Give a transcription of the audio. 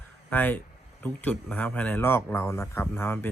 ได้ทุกจุดนะครับภายในลอกเรานะครับนะมันเป็น